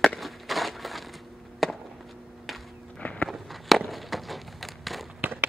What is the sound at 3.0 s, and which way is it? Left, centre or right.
Walk, left.